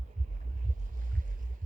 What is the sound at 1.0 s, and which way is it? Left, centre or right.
Boat, right.